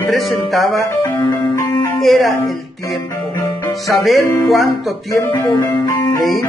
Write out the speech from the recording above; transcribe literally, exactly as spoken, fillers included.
Presentaba era el tiempo, saber cuánto tiempo le iba.